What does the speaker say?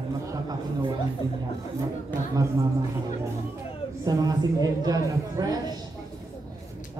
Magkakaunawaan din yan, magmamahalan. Sa mga single dyan na fresh,